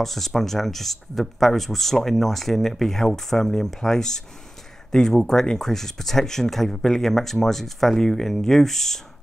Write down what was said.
Parts of the sponge and just the batteries will slot in nicely and it'll be held firmly in place. These will greatly increase its protection capability and maximize its value in use.